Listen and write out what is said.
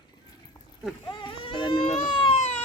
అదన్నీ.